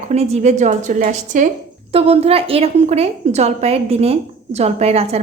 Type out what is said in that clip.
এখনই জিভে জল চলে আসছে। তো বন্ধুরা, এরকম করে জলপাইয়ের দিনে জলপাইয়ের আচার।